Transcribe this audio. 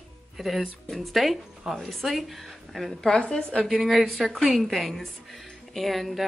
It is Wednesday, obviously. I'm in the process of getting ready to start cleaning things. And